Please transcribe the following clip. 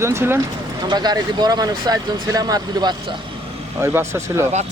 জন ছিলেন? আমরা গাড়িতে বড় মানুষ 4 জন ছিলাম আর দুটো বাচ্চা। ওই বাচ্চা ছিল?